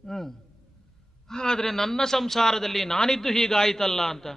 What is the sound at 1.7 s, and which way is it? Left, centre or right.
A man's voice, centre.